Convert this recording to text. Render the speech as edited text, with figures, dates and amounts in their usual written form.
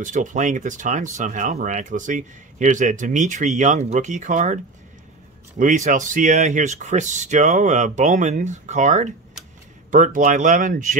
Still playing at this time somehow, miraculously. Here's a Dimitri Young rookie card. Luis Alcia. Here's Chris Stowe, a Bowman card. Bert Blyleven,